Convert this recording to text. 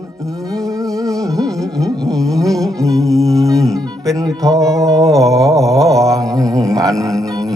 เป็นทองมัน